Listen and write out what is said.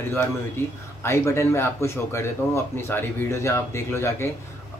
हरिद्वार में हुई थी। आई बटन में आपको शो कर देता हूँ, अपनी सारी वीडियोज़ आप देख लो जाके।